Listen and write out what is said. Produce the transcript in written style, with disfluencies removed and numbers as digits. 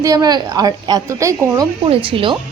দিয়ে আমরা, আর এতটাই গরম পড়েছিল।